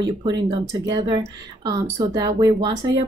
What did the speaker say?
You're putting them together, so that way once I